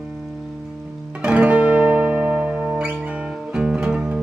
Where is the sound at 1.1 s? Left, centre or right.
Centre.